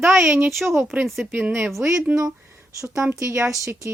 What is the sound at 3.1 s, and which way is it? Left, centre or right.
Speech, right.